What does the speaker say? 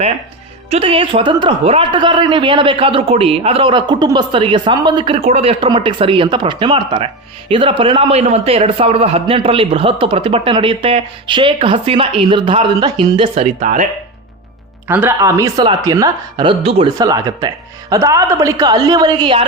ಜೊತೆಗೆ ಸ್ವತಂತ್ರ ಹೋರಾಟಗಾರರಿಗೆ ನೀವು ಏನು ಬೇಕಾದರೂ ಕೊಡಿ, ಆದ್ರೆ ಅವರ ಕುಟುಂಬಸ್ಥರಿಗೆ, ಸಂಬಂಧಿಕರಿಗೆ ಕೊಡೋದು ಎಷ್ಟರ ಮಟ್ಟಿಗೆ ಸರಿ ಅಂತ ಪ್ರಶ್ನೆ ಮಾಡ್ತಾರೆ. ಇದರ ಪರಿಣಾಮ ಎನ್ನುವಂತೆ 2018ರಲ್ಲಿ ಬೃಹತ್ ಪ್ರತಿಭಟನೆ ನಡೆಯುತ್ತೆ. ಶೇಖ್ ಹಸೀನಾ ಈ ನಿರ್ಧಾರದಿಂದ ಹಿಂದೆ ಸರಿತಾರೆ. ಅಂದ್ರೆ ಆ ಮೀಸಲಾತಿಯನ್ನ ರದ್ದುಗೊಳಿಸಲಾಗುತ್ತೆ. ಅದಾದ ಬಳಿಕ ಅಲ್ಲಿಯವರೆಗೆ ಯಾರೇ